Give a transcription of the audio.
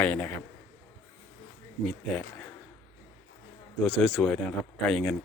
นะครับ มีแต่ ตัวสวยๆนะครับ ไก่เงิน